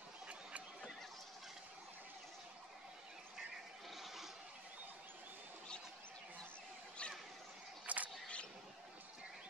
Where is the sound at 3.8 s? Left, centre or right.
Centre.